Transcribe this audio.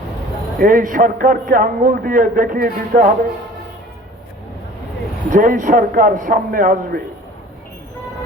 এই সরকারকে আঙ্গুল দিয়ে দেখিয়ে দিতে হবে, যেই সরকার সামনে আসবে।